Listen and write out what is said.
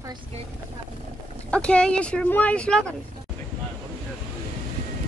Okay, jeg slukker den.